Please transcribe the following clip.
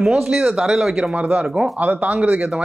Mostly இதை தரையில் வைக்கிற மாதிரி தான் இருக்கும். அதை தாங்கிறதுக்கு ஏற்ற மாதிரி.